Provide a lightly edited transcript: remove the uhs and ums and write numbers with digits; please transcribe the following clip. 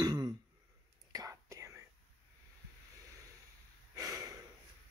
God damn it.